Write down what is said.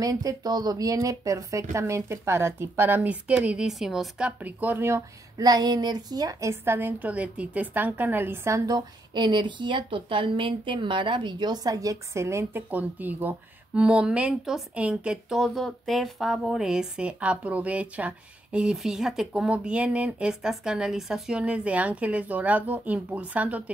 Todo viene perfectamente para ti. Para mis queridísimos Capricornio, la energía está dentro de ti. Te están canalizando energía totalmente maravillosa y excelente contigo. Momentos en que todo te favorece. Aprovecha. Y fíjate cómo vienen estas canalizaciones de ángeles dorados impulsándote.